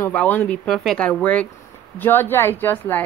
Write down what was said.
Of I want to be perfect at work. Georgia is just like,